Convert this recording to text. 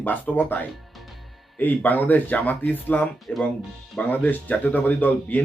বাস্তবতায় এই বাংলাদেশ জামায়াতে ইসলাম এবং বাংলাদেশ জাতীয়তাবাদী দল।